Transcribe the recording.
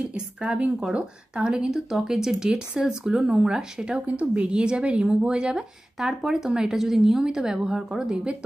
Scrubbing করো তাহলে কিন্তু ত্বকের যে ডেড সেলসগুলো নোংরা সেটাও কিন্তু বেরিয়ে যাবে, রিমুভ হয়ে যাবে। তারপরে তোমরা এটা যদি নিয়মিত ব্যবহার করো দেখবে।